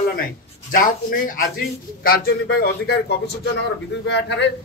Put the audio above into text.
ନାହିଁ, ଯାହାକୁ ନେଇ ଆଜି କାର୍ଯ୍ୟନିର୍ବାହୀ ଅଧିକାରୀ କବିସୂର୍ଯ୍ୟନଗର ବିଦ୍ୟୁତ ବିଭାଗ ଠାରେ।